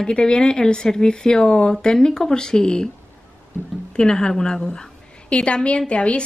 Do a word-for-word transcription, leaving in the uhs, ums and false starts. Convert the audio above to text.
Aquí te viene el servicio técnico por si tienes alguna duda. Y también te avisa.